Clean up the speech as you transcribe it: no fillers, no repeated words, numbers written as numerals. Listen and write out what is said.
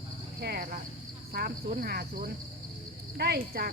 แค่ละ3050ได้จาก